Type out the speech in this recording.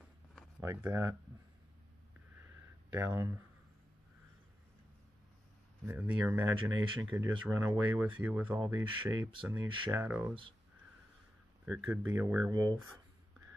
Like that. Down. And your imagination could just run away with you with all these shapes and these shadows. There could be a werewolf.